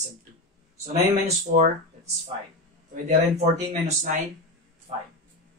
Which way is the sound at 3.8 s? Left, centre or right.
Right.